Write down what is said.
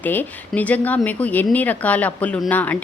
నిజంగా మీకు ఎన్ని రకాల అప్పులున్నా అంటే.